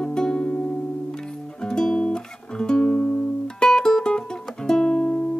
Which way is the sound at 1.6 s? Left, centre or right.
Centre.